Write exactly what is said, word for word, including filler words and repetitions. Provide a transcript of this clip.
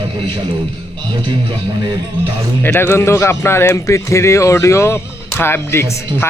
পরিচালক মতিন রহমানের দারুণ। এটা কিন্তু আপনার M P three audio five disc.